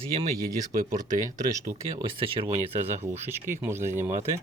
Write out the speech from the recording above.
Роз'єми, є дисплей-порти, три штуки. Ось це червоні, це заглушечки, їх можна знімати.